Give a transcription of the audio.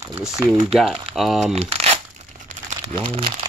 Let's see what we got. One.